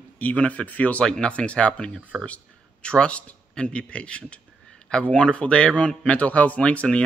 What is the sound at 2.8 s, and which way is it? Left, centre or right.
Speech, left.